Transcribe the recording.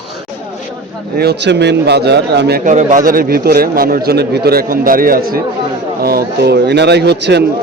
এই হচ্ছে মেন বাজার। আমি একেবারে বাজারের ভিতরে মানুষজনের ভিতরে এখন দাঁড়িয়ে আছি। তো এনারাই হচ্ছেন।